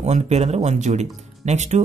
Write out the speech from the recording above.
ಒಂದು ಪೇರ್ ಅಂದರೆ ಒಂದು ಜೋಡಿ. ನೆಕ್ಸ್ಟು.